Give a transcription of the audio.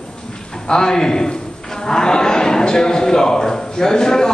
I am. I am. Chosen daughter. Chosen.